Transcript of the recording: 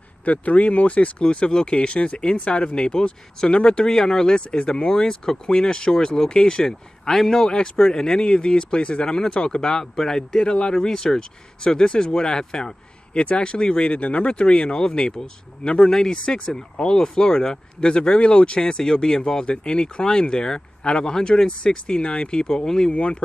The three most exclusive locations inside of Naples. So number 3 on our list is the Moorings Coquina Shores location. I am no expert in any of these places that I'm going to talk about, but I did a lot of research. So this is what I have found. It's actually rated the number 3 in all of Naples, number 96 in all of Florida. There's a very low chance that you'll be involved in any crime there. Out of 169 people, only one